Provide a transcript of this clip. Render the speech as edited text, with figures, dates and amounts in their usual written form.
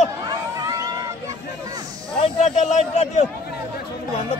Line काट्यो, line काट्यो। भन्दा।